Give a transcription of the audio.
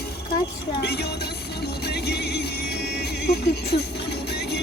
Kaç ya? Bu küçük.